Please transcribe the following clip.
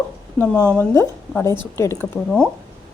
நம்ம வந்து வடையை சுட்டு எடுக்க போகிறோம்.